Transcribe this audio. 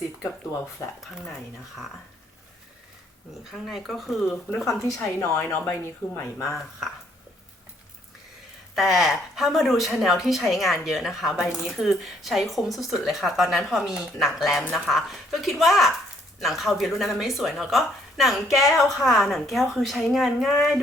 ซิปกับตัว flap ข้างในนะคะ นี่ข้างในก็คือด้วยความที่ใช้น้อยเนาะใบนี้คือใหม่มากค่ะ แต่ถ้ามาดูชาแนลที่ใช้งานเยอะนะคะ ใบนี้คือใช้คุ้มสุดๆเลยค่ะ ตอนนั้นพอมีหนัง lamb นะคะ ก็คิดว่าหนังคาเวียร์รุ่นนั้นมันไม่สวยเนาะก็หนังแก้วค่ะ หนังแก้วคือใช้งานง่าย